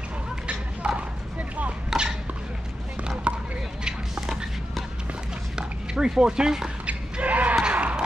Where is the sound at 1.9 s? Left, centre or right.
Centre.